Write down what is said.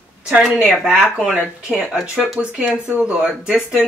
Turning their back on a trip was canceled or distance.